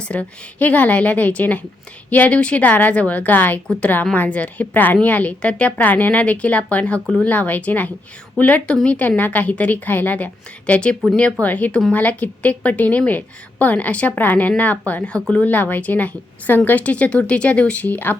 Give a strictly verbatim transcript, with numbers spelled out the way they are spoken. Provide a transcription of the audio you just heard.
वस्त्र हे घालायला द्यायचे नाही. या दिवशी दाराजवळ गाय, कुत्रा, मांजर हे प्राणी आले तर त्या प्राण्यांना देखील आपण हकलून लावायचे नाही. उलट तुम्ही त्यांना काहीतरी खायला द्या, त्याचे पुण्यफळ हे तुम्हाला कित्येक पटीने मिळेल. पण अशा प्राण्यांना आपण हकलून लावायचे नाही. संकष्टी चतुर्थीच्या दिवशी.